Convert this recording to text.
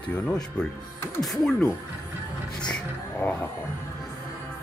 Ti jo noč bolj. Voljno.